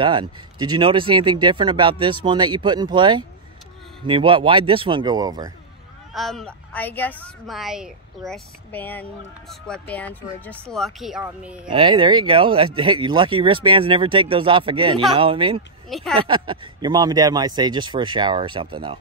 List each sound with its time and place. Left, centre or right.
0.0 s speech: centre
6.1 s speech: centre
11.7 s speech: centre
15.9 s speech: centre
16.2 s speech: centre